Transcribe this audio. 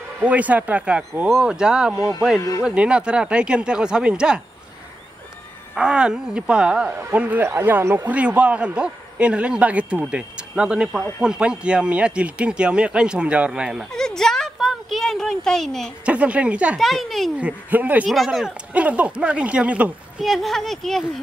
Poisa taka ko, ja mobile, nena tara taiken te ko sabin cha. An jipa kon re anya nokri hoba kan do, en releñ bage tude. Na do nepa okon pañ kiya meya, chilkeñ kiya meya, kañ somjao rena ena. Acha, ja pam kiyañ roñ taine. Saritem tain ge cha? Taineng. Endo sura sura. Endo do, na geñ kiya meya do. Iya, na ge kiyañ.